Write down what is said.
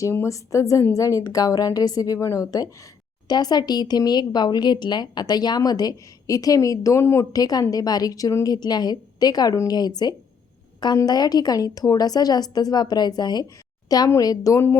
मस्त झणझणीत गावरान रेसिपी बनवतोय. त्यासाठी इथे मी एक बाउल घेतला आहे. आता यामध्ये इथे मी दोन मोठे कांदे बारीक चिरून घेतले आहेत, ते काढून घ्यायचे. कांदा या ठिकाणी थोडासा जास्तच वापरायचा आहे, त्यामुळे दोन.